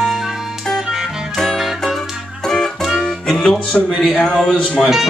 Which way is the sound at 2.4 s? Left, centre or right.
Centre.